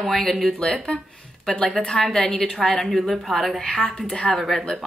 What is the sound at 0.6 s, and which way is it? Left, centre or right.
A woman's voice, centre.